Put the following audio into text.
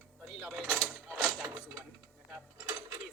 ตอนนี้เราไปเอามาจากสวนนะครับที่